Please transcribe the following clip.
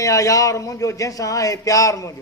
آ يار منهنجو، جنهن سان آهي پيار منهنجو.